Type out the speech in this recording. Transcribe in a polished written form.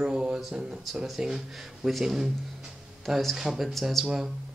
Drawers and that sort of thing within those cupboards as well.